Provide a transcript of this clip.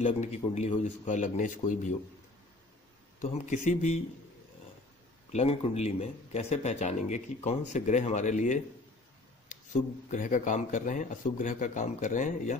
लग्न की कुंडली हो, जिसका लग्नेश कोई भी हो, तो हम किसी भी लग्न कुंडली में कैसे पहचानेंगे कि कौन से ग्रह हमारे लिए शुभ ग्रह का काम कर रहे हैं, अशुभ ग्रह का काम कर रहे हैं या